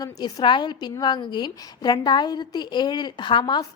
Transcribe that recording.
Israel പിൻവാങ്ങുകയും 2007 Hamas